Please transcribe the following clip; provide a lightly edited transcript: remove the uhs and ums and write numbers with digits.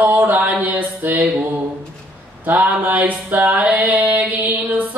Orain ez dugu, ta nahiz ta egin.